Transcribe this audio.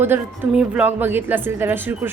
अगोदर तुम्ही ब्लॉग बघितला असेल तर श्रीकृष्ण.